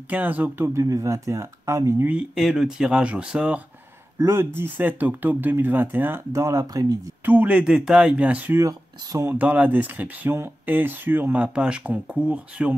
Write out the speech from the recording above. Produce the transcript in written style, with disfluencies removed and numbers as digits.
15 octobre 2021 à minuit et le tirage au sort le 17 octobre 2021 dans l'après-midi. Tous les détails, bien sûr, sont dans la description et sur ma page concours sur